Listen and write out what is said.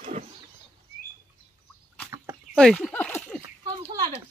ओइ।